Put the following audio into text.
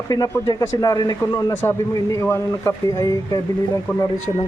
Kape na po dyan kasi narinig ko noon na sabi mo iniiwanan ng kape ay kaya binilan ko na rin siya ng